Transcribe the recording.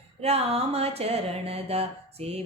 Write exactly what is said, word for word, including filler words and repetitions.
ರಾಮಚರಣದ ಸೇವೆ.